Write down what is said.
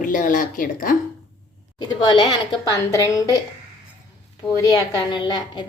ഉരുളകളാക്കിയെടുക്കാം. ഇതുപോലെ എനിക്ക് 12 പൂരിയാക്കാനുള്ള.